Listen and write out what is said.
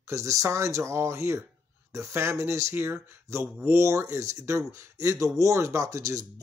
Because the signs are all here. The famine is here. The war is there. The war is about to just